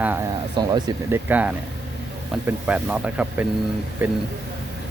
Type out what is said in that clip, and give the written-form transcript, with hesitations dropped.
210เนี่ยเดก้าเนี่ย มันเป็น 8 น็อตนะครับ เป็น